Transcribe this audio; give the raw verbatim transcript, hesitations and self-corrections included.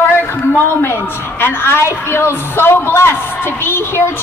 Moment, and I feel so blessed to be here.